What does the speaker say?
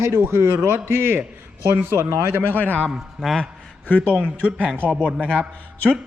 ให้ดูคือรถที่คนส่วนน้อยจะไม่ค่อยทำนะ คือตรงชุดแผงคอบนนะครับ ชุด